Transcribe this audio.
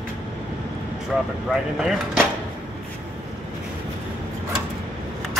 Drop it right in there.